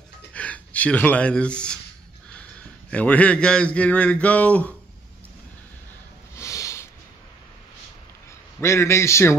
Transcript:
Cheetah Linus. And we're here, guys, getting ready to go. Raider Nation.